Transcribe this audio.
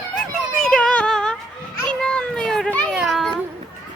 Ya inanmıyorum ya.